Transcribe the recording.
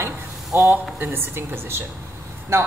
or in the sitting position. Now,